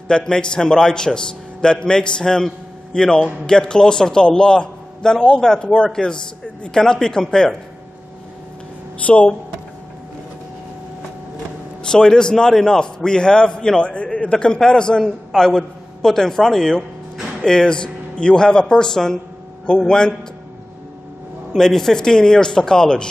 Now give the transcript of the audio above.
That makes him righteous, that makes him, get closer to Allah, then all that work it cannot be compared. So it is not enough. We have, the comparison I would put in front of you is you have a person who went maybe 15 years to college.